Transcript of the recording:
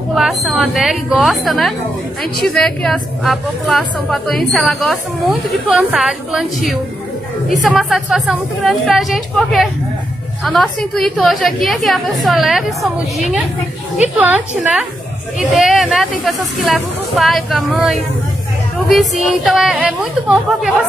População adere e gosta, né? A gente vê que a população patoense, ela gosta muito de plantar, de plantio. Isso é uma satisfação muito grande pra gente, porque o nosso intuito hoje aqui é que a pessoa leve sua mudinha e plante, né? E dê, né? Tem pessoas que levam pro pai, pra mãe, pro vizinho. Então é muito bom porque você